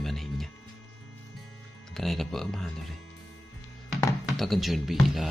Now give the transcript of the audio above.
Màn hình nha. Cái này là vỡ màn rồi đây. Ta cần chuẩn bị là.